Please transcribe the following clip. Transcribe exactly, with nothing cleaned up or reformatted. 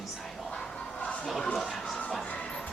ทรายออก แล้วก็ดูอาการอีกสักวันหนึ่ง